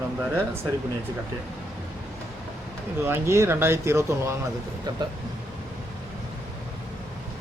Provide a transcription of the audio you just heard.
வந்தார், சரி பண்ணியாச்சு கட்டையை. இது வாங்கி 2021 வாங்கினது கட்டை.